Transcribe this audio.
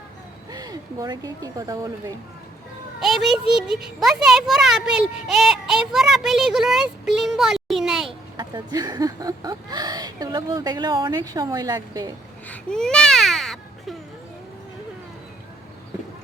ঘরে গিয়ে কি কথা বলবে? ABCD bus, A for apple, A for apple, এগুলোর স্পেলিং বলি নাই। আচ্ছা, এগুলো বলতে গেলে অনেক সময় লাগবে। না।